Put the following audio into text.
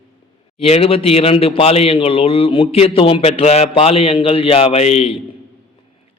72 பாளையங்களுள் முக்கியத்துவம் பெற்ற பாளையங்கள் யாவை?